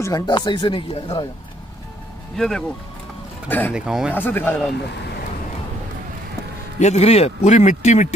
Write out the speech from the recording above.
कुछ घंटा सही से नहीं किया। इधर आ जा, ये देखो। कहाँ दिखाऊं मैं? यहाँ से दिखा रहा अंदर, ये दिख रही है पूरी मिट्टी मिट्टी।